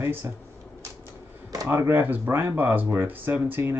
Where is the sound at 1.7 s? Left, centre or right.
Right.